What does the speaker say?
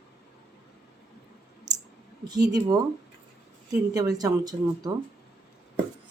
ঘি দিব 3 টেবিল চামচের মতো।